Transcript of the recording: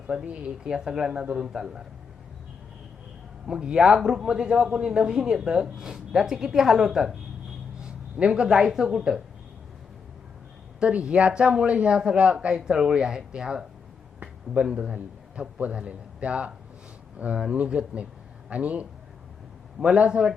मार्क्सवादी एक या सगळ्यांना धरून चालणार. मग या ग्रुपमध्ये जेव्हा कोणी नवीन येतं त्याचे किती हाल होतात, नेमकं जायचं कुठं? तर ह्याच्यामुळे ह्या सगळ्या काही चळवळी आहेत त्या बंद झालेल्या, ठप्प झालेल्या, त्या निघत नाहीत. आणि मला असं वाटतं.